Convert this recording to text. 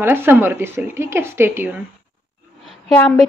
समोर दिसेल. ठीक आहे, स्टे ट्यून. हे आंबे.